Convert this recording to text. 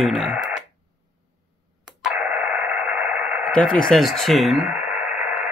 Tuner. It definitely says tune.